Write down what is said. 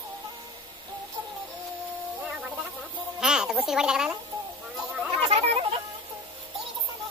হ্যাঁ, তো বস্তির বাড়ি দেখা না।